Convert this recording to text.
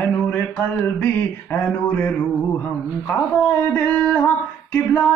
नूर कल्बी है नूर रूहम, काबा दिल हाँ किबला।